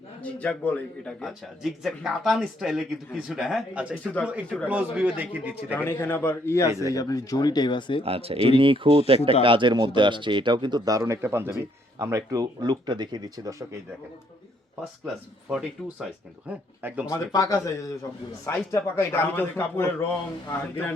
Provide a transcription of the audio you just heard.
Zigzag বলে এটাকে। আচ্ছা, জিগজ্যাগ কাতান স্টাইলে কিন্তু কিছুটা, হ্যাঁ। আচ্ছা, একটু ক্লোজ ভিউ দেখিয়ে দিচ্ছি, দেখেন। কারণ এখানে আবার ই আছে, এই যে আপনার জরি টাইপ আছে। আচ্ছা, এই নিখুঁত একটা কাজের মধ্যে আসছে। এটাও কিন্তু দারুণ একটা পাঞ্জাবি। আমরা একটু লুকটা দেখিয়ে দিচ্ছি দর্শক, এই দেখেন, first class 42 size কিন্তু, হ্যাঁ, একদম আমাদের পাকা সাইজ আছে সবগুলো। সাইজটা পাকা। এটা আমি তো কাপড়ের রং।